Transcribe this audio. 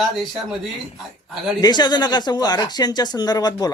देशामध्ये आघाडी देशाचं नका सांगू, आरक्षणच्या संदर्भात बोला.